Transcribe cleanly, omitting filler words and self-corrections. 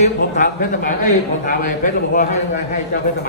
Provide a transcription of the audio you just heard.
ผมถามเพชรสมานเอ้ยผมถามไอ้เพชรบอกว่าให้เจ้าเพชรสมาน